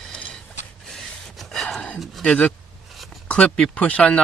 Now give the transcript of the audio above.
There's a clip you push on